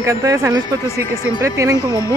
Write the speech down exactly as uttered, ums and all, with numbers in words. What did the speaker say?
Encanta de San Luis Potosí, que siempre tienen como